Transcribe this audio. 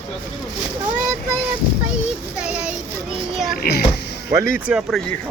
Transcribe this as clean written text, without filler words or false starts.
Але поліція і приїхала. Поліція приїхала.